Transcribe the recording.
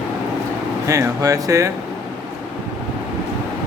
হ্যাঁ, হয়েছে।